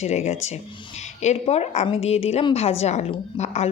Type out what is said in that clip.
ছেড়ে গেছে। এরপর আমি দিয়ে দিলাম ভাজা আলু।